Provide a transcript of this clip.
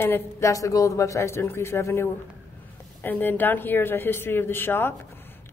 And if that's the goal of the website, is to increase revenue. And then down here is a history of the shop.